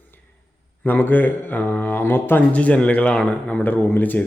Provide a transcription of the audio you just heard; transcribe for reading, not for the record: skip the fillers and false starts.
നമുക്ക് മൊത്തം 5 ജനലുകളാണ് നമ്മുടെ റൂമിൽ ചെയ്തത്.